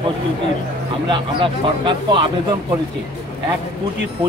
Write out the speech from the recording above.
প্রস্তুতি আমরা সরকারকেও আবেদন করেছি 1 কোটি।